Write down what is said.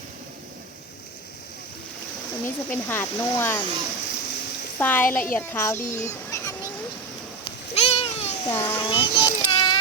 ตรงนี้จะเป็นหาดนวล ทรายละเอียดขาวดี จ้า แม่เล่นน้